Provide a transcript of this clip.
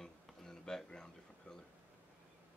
And then the background different color.